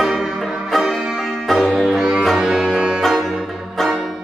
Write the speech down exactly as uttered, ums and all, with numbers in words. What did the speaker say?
(no speech)